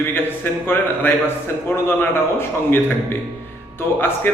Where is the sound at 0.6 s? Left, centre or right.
Left.